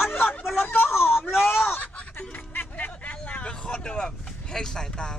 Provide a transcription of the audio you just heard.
ตดบนรถก็หอมลูก ทุกคนดูแบบให้สายตา